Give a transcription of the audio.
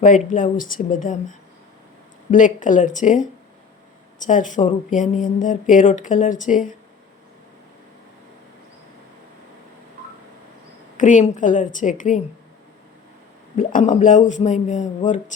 White blouse છે બધામાં. Black colour છે 400 રૂપિયાની અંદર. પેરોટ કલર છે, ક્રીમ કલર છે, ક્રીમ. આમાં બ્લાઉઝમાં વર્ક.